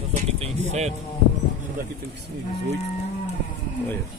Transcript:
Essa aqui tem 7, essa daqui tem 18. Olha.